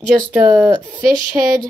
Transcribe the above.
Just a fish head.